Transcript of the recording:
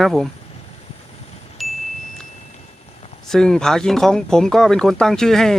ครับผม ซึ่งผาคิงคองผมก็เป็นคนตั้งชื่อให้